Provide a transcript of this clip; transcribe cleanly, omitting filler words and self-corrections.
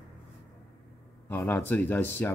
好，那这里在下。